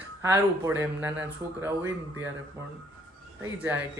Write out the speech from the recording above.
સારું પડે એમ, નાના છોકરા હોય ને ત્યારે પણ થઈ જાય.